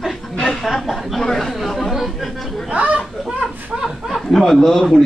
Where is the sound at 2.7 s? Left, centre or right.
Right.